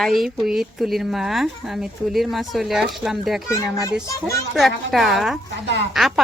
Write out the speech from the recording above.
Life with তুলির মা। আমি তুলির মা চলে আসলাম। দেখেন আমাদের ছোট্ট একটা আপা।